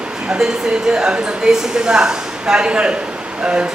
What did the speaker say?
അതനുസരിച്ച് അവർ നിർദ്ദേശിക്കുന്ന കാര്യങ്ങൾ.